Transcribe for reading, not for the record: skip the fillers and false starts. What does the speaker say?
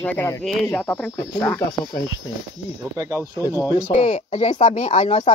Já gravei, já tá tranquilo, tá? A comunicação que a gente tem aqui. Eu vou pegar o seu nome. A gente sabe, aí nós.